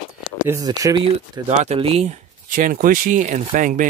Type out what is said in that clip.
This is a tribute to Dr. Lee, Chen Quishi, and Fang Bin.